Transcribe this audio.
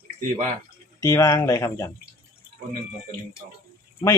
ตีว่า ตีว่าจั่งใดครับอาจารย์ บ่ 16 กับ 19 ไม่